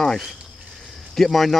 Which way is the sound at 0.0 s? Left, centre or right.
Centre.